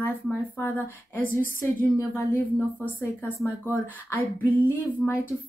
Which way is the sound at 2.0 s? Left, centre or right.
Left.